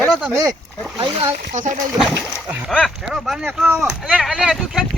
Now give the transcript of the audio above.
હેડો તમે આ સાઈડ આવી જાઓ. હા. હેડો બહાર નીકળો હવે. અલે અલે, હજુ ખેંચ.